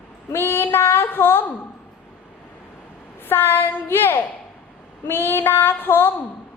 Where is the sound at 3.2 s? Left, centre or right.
Left.